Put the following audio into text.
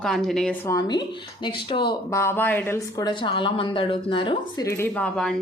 ఆంజనేయ స్వామి. Next బాబా idols కూడా చాలా మంది అడుగుతున్నారు. షిరిడి బాబా.